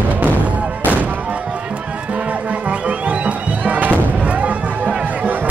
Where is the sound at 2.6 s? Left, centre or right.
Right.